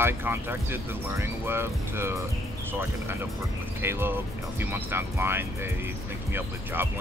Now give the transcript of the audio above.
I contacted the Learning Web so I could end up working with Caleb. A few months down the line, they linked me up with JobLink.